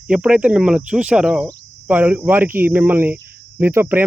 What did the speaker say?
ఎప్పుడైతే మిమ్మల్ని చూశారో వారికి మిమ్మల్ని మీతో ప్రేమ.